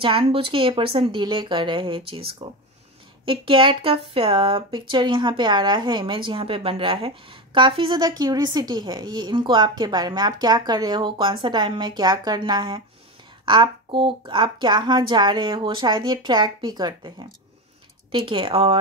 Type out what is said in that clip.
जानबूझ के ये पर्सन डिले कर रहे हैं चीज़ को। एक कैट का पिक्चर यहाँ पे आ रहा है, इमेज यहाँ पे बन रहा है। काफ़ी ज़्यादा क्यूरियोसिटी है ये इनको आपके बारे में, आप क्या कर रहे हो, कौन सा टाइम में क्या करना है आपको, आप क्या जा रहे हो, शायद ये ट्रैक भी करते हैं, ठीक है। और।